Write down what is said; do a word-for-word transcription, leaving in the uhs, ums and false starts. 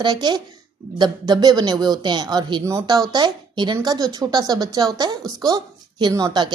तरह के धब्बे बने हुए होते हैं। और हिरनोटा होता है हिरण का जो छोटा सा बच्चा होता है उसको हिरनोटा।